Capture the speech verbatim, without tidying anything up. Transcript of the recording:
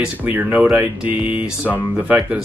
Basically your node I D, some the fact that